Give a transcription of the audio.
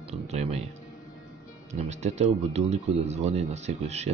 дремење. Наместете го будилникот да ѕвони на секои 6